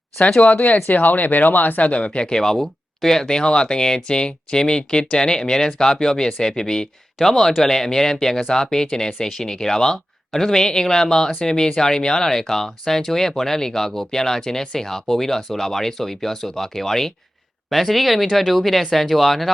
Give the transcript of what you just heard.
ဆန်ချိုဟာသူ့ရဲ့အချစ်ဟောင်းနဲ့ဘယ်တော့မှအဆက်အသွယ်မဖြတ်ခဲ့ပါဘူး။သူ့ရဲ့အသင်းဟောင်းကသူငယ်ချင်းဂျေမီဂစ်တန်နဲ့အမြဲတမ်းစကားပြောပြဆဲဖြစ်ပြီးဒေါ့မွန်အတွက်လည်းအမြဲတမ်းပြန်ကစားပေးချင်တဲ့စိတ်ရှိနေခဲ့တာပါ။အထူးသဖြင့်အင်္ဂလန်မှာအဆင်မပြေစရာတွေများလာတဲ့အခါဆန်ချိုရဲ့ဘွန်ဒက်လီဂါကိုပြန်လာချင်တဲ့စိတ်ဟာပိုပြီးတော့ဆိုးလာပါတယ်ဆိုပြီးပြောဆိုသွားခဲ့ပါတယ်။မန်စီးတီးကယ်မီထွက်တူဖြစ်တဲ့ဆန်ချိုဟာ